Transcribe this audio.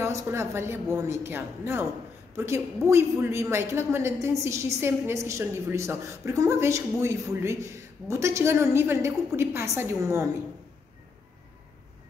Aos ku na avalia bu omi kel. Não. Porque bu evolui, mas aquilo que manda insistir sempre nessa questão de evolução. Porque uma vez que bu evolui, bu tá chegando a um nível onde que pode passar de um homem.